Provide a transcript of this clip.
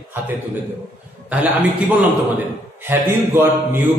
হাতে তুলে দেব। তাহলে আমি কি বললাম তোমাদের? Have you got new